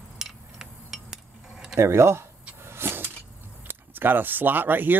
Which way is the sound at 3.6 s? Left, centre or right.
Right.